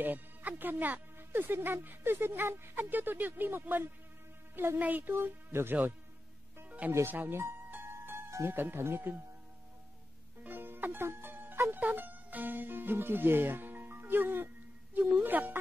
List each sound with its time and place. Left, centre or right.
0.0 s speech: right
6.6 s music: centre
6.9 s speech: right
7.2 s music: right
10.4 s music: right
15.0 s a sound: right